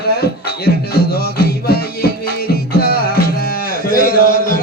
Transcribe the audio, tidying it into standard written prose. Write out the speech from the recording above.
இரண்டு தோகை மயில் விரித்தாட.